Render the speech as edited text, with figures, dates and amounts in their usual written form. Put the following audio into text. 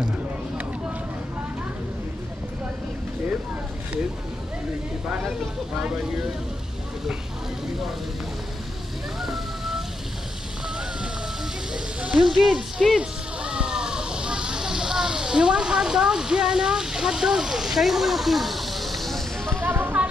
If I had the car right here, Yung kids, kids! You want hot dog, Gianna? Hot dog. Kayo mga kids.